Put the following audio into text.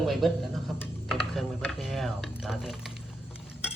ไว้เบิดแล้วเนาะครับ เตรียมเครื่องไว้เบิดแล้ว ตาแต่